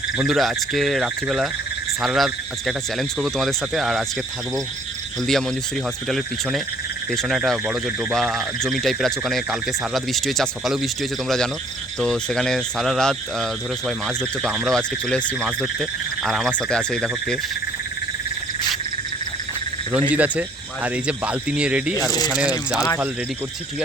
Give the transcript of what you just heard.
বন্ধুরা, আজকে রাত্রিবেলা সারা রাত আজকে একটা চ্যালেঞ্জ করবো তোমাদের সাথে। আর আজকে থাকবো হলদিয়া মঞ্জুশ্রী হসপিটালের পেছনে একটা বড় যে ডোবা জমি টাইপের আছে, ওখানে কালকে সারা রাত বৃষ্টি হয়েছে আর সকালেও বৃষ্টি হয়েছে, তোমরা জানো। তো সেখানে সারা রাত ধরে সবাই মাছ ধরছে, তো আমরাও আজকে চলে এসেছি মাছ ধরতে। আর আমার সাথে আছে এই দেখো কে, রঞ্জিত আছে। আর এই যে বালতি নিয়ে রেডি, আর ওখানে জাল ফাল রেডি করছি, ঠিক আছে।